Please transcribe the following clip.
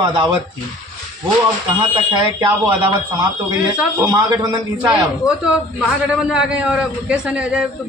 अदावत थी वो अब कहाँ तक है? क्या वो अदावत समाप्त हो गई है? वो महागठबंधन का हिस्सा है अब? वो तो महागठबंधन आ गए और मुकेश सहनी अजय तो।